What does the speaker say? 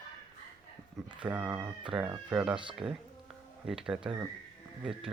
ఫీడర్స్కి వీటికైతే weekly.